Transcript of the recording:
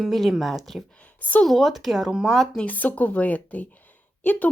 мм. Солодкий, ароматний, соковитий. І тому